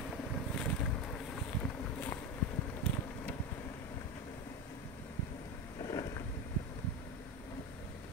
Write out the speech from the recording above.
(no speech)